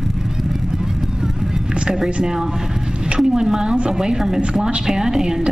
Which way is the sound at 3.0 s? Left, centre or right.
Centre.